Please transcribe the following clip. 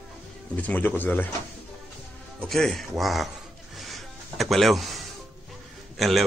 Ibi tí mo jókòó sí tẹ́lẹ̀. Ok, wow. Ẹ pẹ̀lẹ́ o, ẹ ǹlẹ́ o.